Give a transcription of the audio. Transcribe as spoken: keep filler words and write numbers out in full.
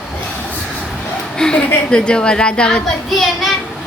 તો જો રાધા બધી એને.